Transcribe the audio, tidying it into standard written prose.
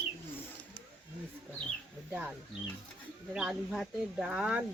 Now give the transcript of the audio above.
Mix করা ওই ডাল, এবার আলু ভাতের ডাল।